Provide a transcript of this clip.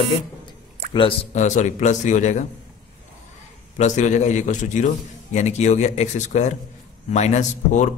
करके प्लस 3 हो जाएगा, प्लस 3 हो जाएगा is equal to 0, यानी कि ये हो गया x square minus 4।